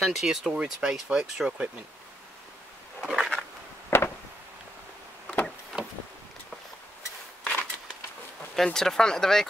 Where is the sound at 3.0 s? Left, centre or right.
Centre.